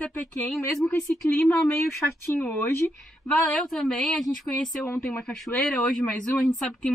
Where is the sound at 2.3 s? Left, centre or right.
Left.